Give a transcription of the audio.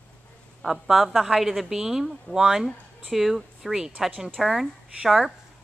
Above the height of the beam, 1, 2, 3. Touch and turn, sharp.